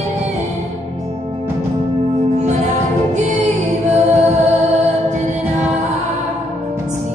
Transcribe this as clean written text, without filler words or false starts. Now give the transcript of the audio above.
But I gave up, didn't I?